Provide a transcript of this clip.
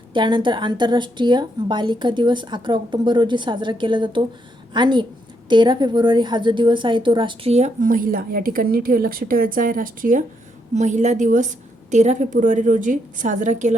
त्यानंतर आंतरराष्ट्रीय बालिका दिवस 11 ऑक्टोबर रोजी साजरा केला जातो आणि 13 फेब्रुवारी हा जो दिवस आहे तो राष्ट्रीय महिला, या ठिकाणी लक्ष ठेवायचा आहे, राष्ट्रीय महिला दिवस 13 फेब्रुवारी रोजी साजरा केला.